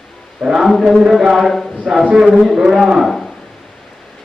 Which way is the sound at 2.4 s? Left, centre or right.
Centre.